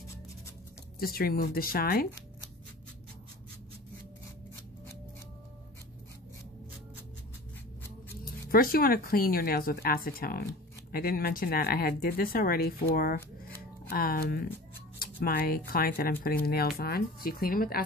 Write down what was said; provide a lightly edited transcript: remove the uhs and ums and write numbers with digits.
Just to remove the shine. First, you want to clean your nails with acetone. I didn't mention that. I had did this already for my client that I'm putting the nails on. So you clean them with